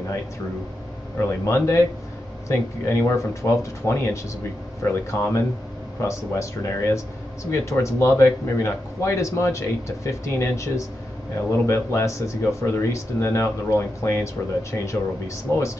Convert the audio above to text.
Night through early Monday. I think anywhere from 12 to 20 inches will be fairly common across the western areas. So we get towards Lubbock, maybe not quite as much, 8 to 15 inches, a little bit less as you go further east, and then out in the rolling plains where the changeover will be slowest.